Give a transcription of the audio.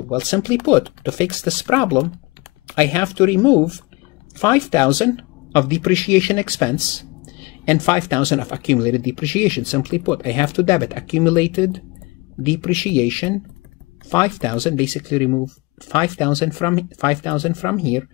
Well, simply put, to fix this problem, I have to remove 5,000 of depreciation expense and 5,000 of accumulated depreciation. Simply put, I have to debit accumulated depreciation 5,000, basically remove 5,000 from here.